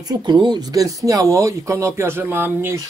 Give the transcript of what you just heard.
Cukru zgęstniało i konopia, że ma mniejszy.